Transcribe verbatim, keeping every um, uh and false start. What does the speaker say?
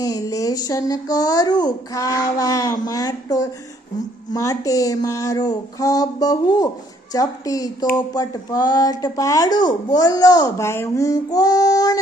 Lesson કરું, ખાવા માટો માટે મારો ખપ બહુ, ચપટી તો પટપટ પાડું. બોલો ભાઈ, હું કોણ?